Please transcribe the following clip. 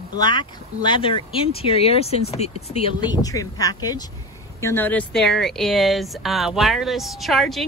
Black leather interior since it's the Elite trim package. You'll notice there is wireless charging.